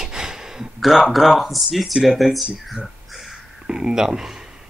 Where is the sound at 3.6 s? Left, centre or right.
Centre.